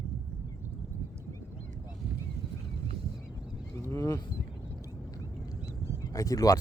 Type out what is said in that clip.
ไอ้ที่หลวด